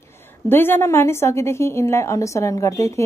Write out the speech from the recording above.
दुईजना मानिस अघिदेखि यिनलाई अनुसरण गर्दै थिए।